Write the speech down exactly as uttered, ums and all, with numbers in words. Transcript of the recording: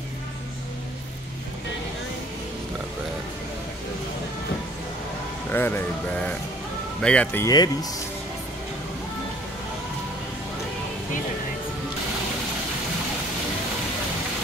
It's not bad. That ain't bad. They got the Yetis. These are nice.